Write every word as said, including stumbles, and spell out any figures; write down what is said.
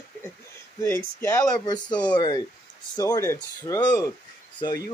The Excalibur sword, sword of truth. So you.